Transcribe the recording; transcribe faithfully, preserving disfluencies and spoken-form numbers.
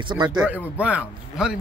Something like that. It was, it was brown. Honey.